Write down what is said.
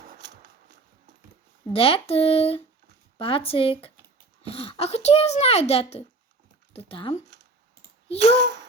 Де ти? Пацик. А хоча я знаю, де ти. Ти там? Йо.